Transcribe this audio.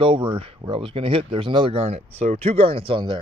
Over where I was going to hit, there's another garnet. So two garnets on there.